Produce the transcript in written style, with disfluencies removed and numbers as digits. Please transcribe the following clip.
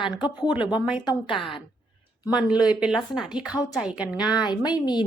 ก็พูดเลยว่าไม่ต้องการ มันเลยเป็นลักษณะที่เข้าใจกันง่าย ไม่มี